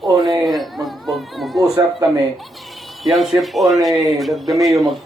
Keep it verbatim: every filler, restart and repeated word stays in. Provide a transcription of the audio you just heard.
O ni mag, mag, mag-usap kami, yung C F O ni Lagdameo mag.